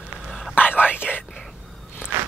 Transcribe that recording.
I like it.